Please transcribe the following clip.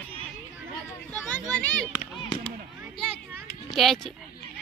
Catch.